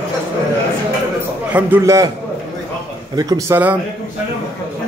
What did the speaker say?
الحمد لله. عليكم السلام.